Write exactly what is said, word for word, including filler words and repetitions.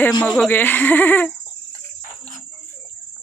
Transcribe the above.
ಮಗುಗೆ.